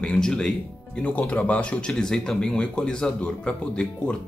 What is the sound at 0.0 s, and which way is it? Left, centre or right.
A man's voice, centre.